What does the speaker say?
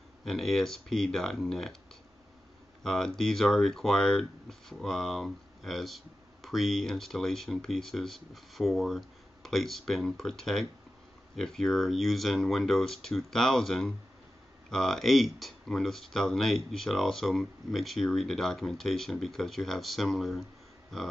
And AspNet. These are required as pre-installation pieces for PlateSpin Protect. If you're using Windows 2008, you should also make sure you read the documentation because you have similar